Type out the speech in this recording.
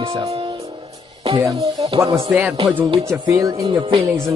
Yourself. Yeah. What was that poison which I feel in your feelings? And